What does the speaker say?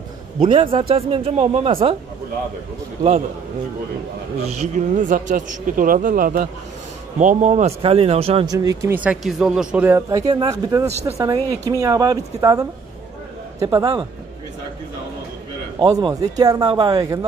Buni ham запчасть menimcha muammo emas, ha? Bu Lada. Lada. Jigulini запчасть tushib ketaveradi, Lada muammo emas. Kalina o'shaning uchun 2800 dollar so'rayapti. Aka, narx bittada shtir sanagan 2000 ag'bag'i bitib ketadimi? Tepadami? 2800 dan ozmoz beradi. Ozmoz, 2,5 ag'bag'i ekanda.